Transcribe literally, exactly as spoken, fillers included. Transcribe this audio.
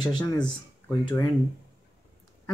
Session is going to end.